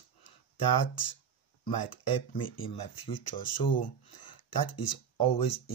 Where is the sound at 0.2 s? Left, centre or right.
Left.